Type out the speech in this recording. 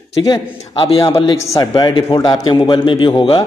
ठीक है, अब यहाँ पर लिख बाय डिफ़ॉल्ट आपके मोबाइल में भी होगा।